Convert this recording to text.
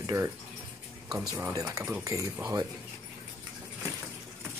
Dirt comes around it like a little cave, a hut.